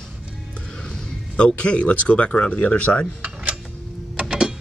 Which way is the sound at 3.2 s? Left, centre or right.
Right.